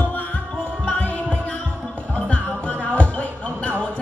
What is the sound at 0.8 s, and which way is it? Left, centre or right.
Heart sounds, left.